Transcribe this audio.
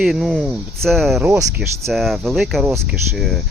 Ну, це розкіш, це велика розкіш.